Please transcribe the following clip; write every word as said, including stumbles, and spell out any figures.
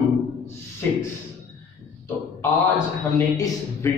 six. तो आज हमने इस।